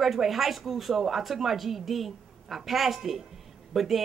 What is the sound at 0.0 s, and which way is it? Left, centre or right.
Speech, centre.